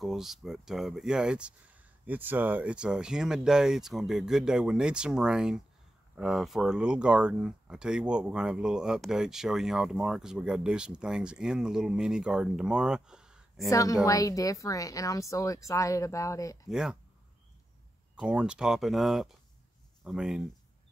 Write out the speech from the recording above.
But yeah, it's a humid day. It's going to be a good day. We need some rain for our little garden. I tell you what, we're going to have a little update showing y'all tomorrow because we got to do some things in the little mini garden tomorrow. And, something way different, and I'm so excited about it. Yeah. Corn's popping up. I mean,